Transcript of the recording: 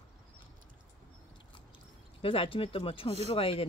그래서 아침에 또 뭐 청주로 가야 된다.